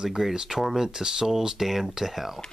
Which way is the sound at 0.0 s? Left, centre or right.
Centre.